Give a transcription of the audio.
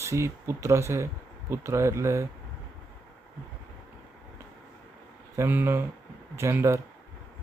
C પુત્ર છે. પુત્ર એટલે તેમનું જેન્ડર.